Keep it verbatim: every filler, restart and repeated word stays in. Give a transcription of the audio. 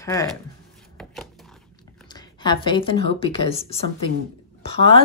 Okay. Have faith and hope because something positive.